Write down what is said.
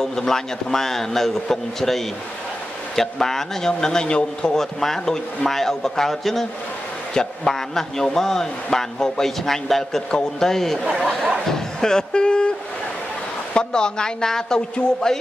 មសម្លាញ់អាត្មានៅកំពង់ជ្រៃ ចិត្តបានណាញោម ហ្នឹងហើយ ញោមធัวអាត្មាដូចម៉ែឪបកើតអញ្ចឹង ចិត្តបានណាស់ញោមអើយ បានហូបអីឆ្ងាញ់ដែលគិតកូនទេ ប៉ុន្តែថ្ងៃណាទៅជួបអី។